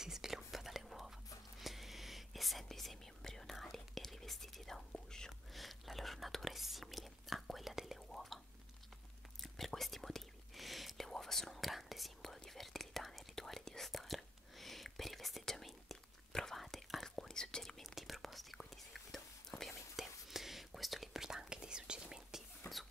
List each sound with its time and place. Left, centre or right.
0.0 s whispering: centre
5.5 s whispering: centre
9.4 s whispering: centre
22.7 s a sound: left